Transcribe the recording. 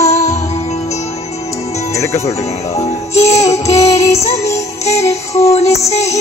எடுக்க சொல்லிருக்காங்களா? ये तेरी ज़मीं तेरे खून से ही।